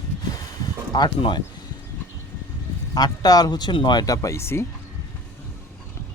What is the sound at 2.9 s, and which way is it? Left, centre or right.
Speech, left.